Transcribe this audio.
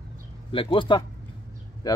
¿Le gusta? Ya.